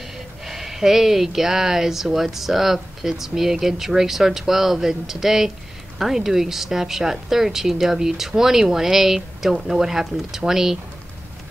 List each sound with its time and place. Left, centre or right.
0.5 s speech: centre